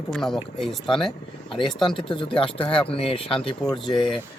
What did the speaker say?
নামক এই স্থানে। আর এই স্থানটিতে যদি আসতে হয় আপনি শান্তিপুর যে